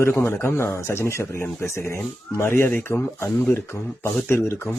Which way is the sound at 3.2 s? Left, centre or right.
Left.